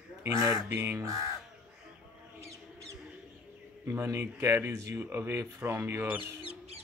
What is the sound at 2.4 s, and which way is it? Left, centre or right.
Rodents, right.